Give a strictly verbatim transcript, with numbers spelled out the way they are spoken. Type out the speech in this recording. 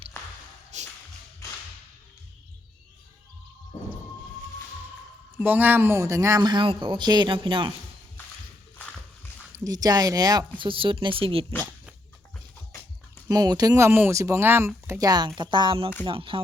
บ่งามหมู่แต่งามเฮาก็โอเคเนาะพี่น้อง ดีใจแล้วสุดๆในชีวิตแหละ หมู่ถึงว่าหมู่สิบ่งามก็อย่างก็ตามเนาะพี่น้องเฮา